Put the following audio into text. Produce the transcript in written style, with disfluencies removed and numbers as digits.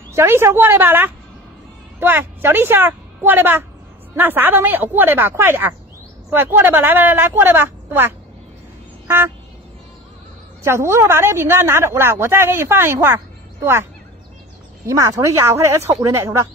小丽秋过来吧，来，对，小丽秋过来吧，那啥都没有，过来吧，快点儿，对，过来吧，来来来来，过来吧，对，哈，小图图把那个饼干拿走了，我再给你放一块儿，对，尼玛，瞅那家伙还在那瞅着呢，瞅着。